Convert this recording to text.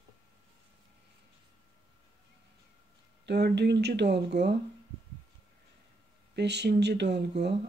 Dördüncü dolgu, beşinci dolgu.